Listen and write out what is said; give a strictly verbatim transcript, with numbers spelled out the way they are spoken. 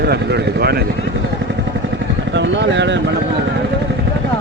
ఆ పిల్లోడికి బాగానే చెప్తాడు. అట్లా ఉన్నా లేడే.